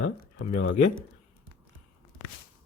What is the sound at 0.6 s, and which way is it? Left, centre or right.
Speech, left.